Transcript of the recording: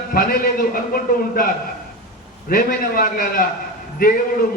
పనే లేదు అనుకుంటూ ఉంటారు. ప్రేమైన వారులారా, దేవుడు.